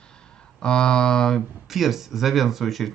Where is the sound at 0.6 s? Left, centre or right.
Centre.